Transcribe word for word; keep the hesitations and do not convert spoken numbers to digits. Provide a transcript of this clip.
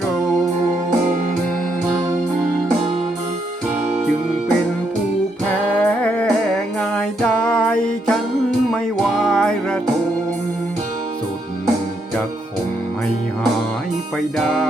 รม จึงเป็นผู้แพ้ง่ายได้ฉันไม่วายระทม สุด จะข่มให้หายไปได้